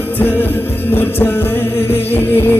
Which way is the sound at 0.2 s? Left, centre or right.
Left.